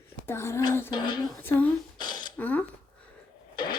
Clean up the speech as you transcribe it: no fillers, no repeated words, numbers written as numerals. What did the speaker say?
따라따라따. 아?